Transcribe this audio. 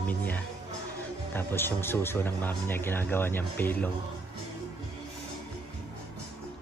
Niya. Tapos yung suso ng mami niya, ginagawa niyang pillow.